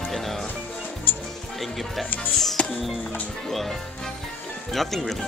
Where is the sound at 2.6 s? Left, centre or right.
Left.